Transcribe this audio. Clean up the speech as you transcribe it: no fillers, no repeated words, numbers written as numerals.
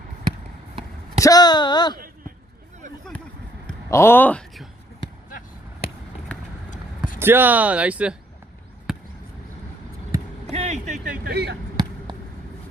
자! 자, nice. 오케이, 있다, 있다, 있다, 있다.